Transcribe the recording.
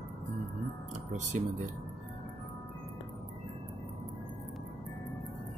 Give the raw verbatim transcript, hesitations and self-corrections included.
Uhum. Aproxima dele.